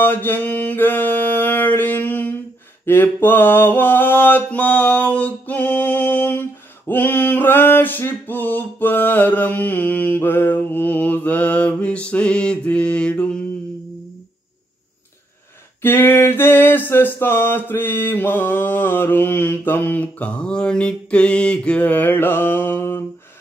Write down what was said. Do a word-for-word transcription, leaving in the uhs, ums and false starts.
ராஜங்களின் எப்பாவாத்மாவுக்கும் உம் ரட்சிப்பு பரம்ப உதவி செய்திடும். கீழ்தேச சாஸ்திரி மாறும் தம் காணிக்கைகளான்.